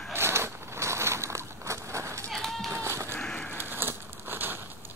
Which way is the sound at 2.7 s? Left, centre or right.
Right.